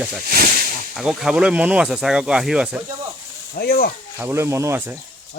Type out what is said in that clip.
চাওক, আকৌ খাবলৈ মনো আছে, চাওক, আকৌ আহিও আছে। হৈ যাব। খাবলৈ মনো আছে।